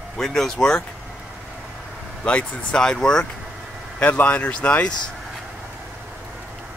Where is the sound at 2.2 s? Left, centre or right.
Left.